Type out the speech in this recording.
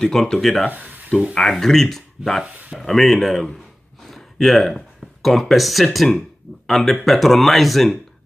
They come together to agree that, I mean, yeah, compensating and the patronizing.